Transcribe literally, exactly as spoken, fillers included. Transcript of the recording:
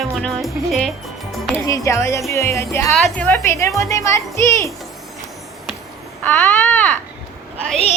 মনে হচ্ছে বেশি যাওয়া যাবি হয়ে গেছে। আজ এবার পেটের মধ্যে মারছিস। আ।